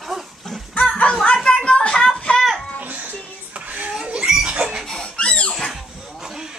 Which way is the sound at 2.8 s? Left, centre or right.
Right.